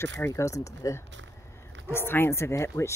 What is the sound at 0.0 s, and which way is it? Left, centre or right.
Speech, left.